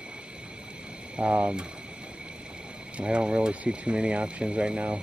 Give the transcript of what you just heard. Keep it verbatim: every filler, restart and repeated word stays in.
Um, I don't really see too many options right now.